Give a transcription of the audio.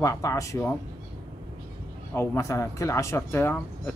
14 يوم أو مثلا كل 10 أيام.